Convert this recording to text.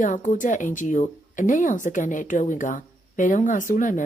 ကိုကြက်အင်ကြီးကိုအနက်ရောင်စကန်နဲ့တွဲဝင်ကဘယ်တော့မှစူးလိုက်မှ